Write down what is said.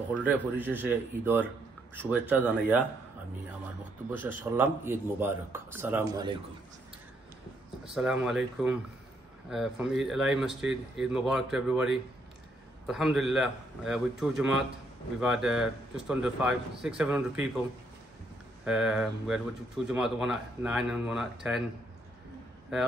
সকলরে পরিশেষে ঈদর শুভেচ্ছা জানাইয়া আমি আমার বক্তব্য শেষ করলাম। ঈদ মুবারক। আসসালামু আলাইকুম। Assalamu alaikum. From Elahi Masjid, Eid Mubarak to everybody. Alhamdulillah, with two Jamaat, we've had just under 500, 600, 700 people. We had two Jamaat, one at 9 and one at 10.